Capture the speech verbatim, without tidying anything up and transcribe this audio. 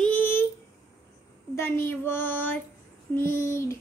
The neighbor need.